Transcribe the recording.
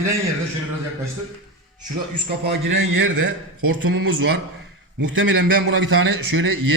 Giren yerde şöyle biraz yaklaştır. Şurada üst kapağa giren yerde hortumumuz var. Muhtemelen ben buna bir tane şöyle.